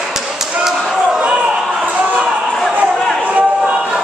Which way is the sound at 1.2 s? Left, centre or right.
Right.